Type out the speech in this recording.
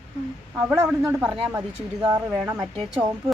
അവൾ അവിടെ നിന്നോട് പറഞ്ഞാൽ മതി, ചുരിദാർ വേണം, മറ്റേ ചോമ്പ്.